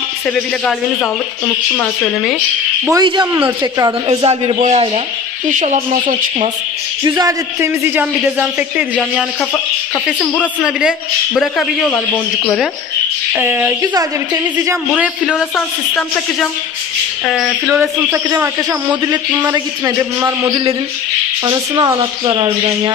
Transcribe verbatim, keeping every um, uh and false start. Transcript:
Sebebiyle galvaniz aldık. Unuttum ben söylemeyi. Boyayacağım bunları tekrardan özel bir boyayla. İnşallah bundan sonra çıkmaz. Güzelce temizleyeceğim, bir dezenfekte edeceğim. Yani kafa, kafesin burasına bile bırakabiliyorlar boncukları. Ee, güzelce bir temizleyeceğim. Buraya floresan sistem takacağım. Ee, floresanı takacağım arkadaşlar. Modüllet bunlara gitmedi. Bunlar modüllerin anasını ağlattılar harbiden ya.